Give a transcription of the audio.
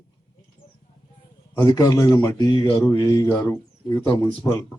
అధికారులైన మా డిఈ గారు, ఏఈ గారు, మిగతా మున్సిపల్.